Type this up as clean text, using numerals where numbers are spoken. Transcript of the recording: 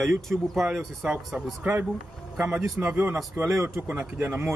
YouTube pale, usisahau kusubscribe. Kama jinsi unavyoona siku ya leo tuko na kijana mmoja.